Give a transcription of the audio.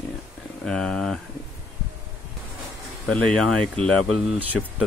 पहले यहाँ एक लेवल शिफ्टर।